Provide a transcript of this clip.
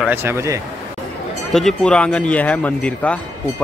6:30 बजे। तो जी पूरा आंगन ये है मंदिर का, ऊपर।